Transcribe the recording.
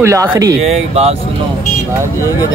आखिरी। ये बात सुनो, बात ये कि।